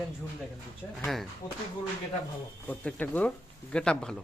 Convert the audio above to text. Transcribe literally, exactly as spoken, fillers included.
ঝুল দেখেন, বুঝছেন? হ্যাঁ। প্রত্যেক গরুর গেটআপ ভালো। প্রত্যেকটা গরুর গেট আপ ভালো।